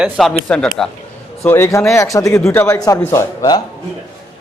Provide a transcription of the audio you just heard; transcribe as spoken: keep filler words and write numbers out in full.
Service সেন্টারটা। So এখানে একসাথে কি দুইটা বাইক সার্ভিস হয় ভাইয়া?